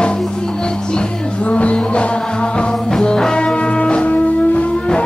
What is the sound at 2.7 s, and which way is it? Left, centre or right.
Music, centre.